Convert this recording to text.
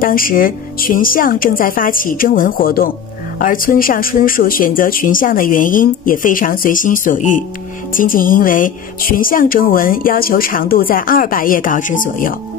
当时群像正在发起征文活动，而村上春树选择群像的原因也非常随心所欲，仅仅因为群像征文要求长度在200页稿纸左右。